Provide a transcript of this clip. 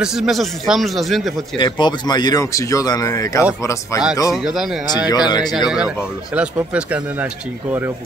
Εσείς μέσα στους θάμνους να σβήνετε φωτιές. Επόπτης μαγειρίων ξυγιόταν κάθε φορά στο φαγητό. Ξυγιότανε, Ξυγιόταν ο Παύλος. Έλα σου πω, πες κανένα σκηνικό ωραίο που